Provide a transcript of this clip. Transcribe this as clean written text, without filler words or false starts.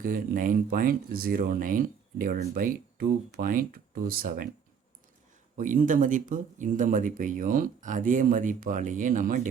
9.09 divided by 2.27. இந்த மதிப்பு இந்த மதிப்பையும் அதே மதிப்பாலேயே நம்ம.